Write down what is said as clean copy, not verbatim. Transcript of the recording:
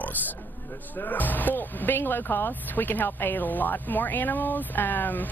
Well, being low cost, we can help a lot more animals.